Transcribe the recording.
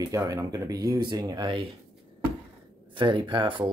Going. I'm going to be using a fairly powerful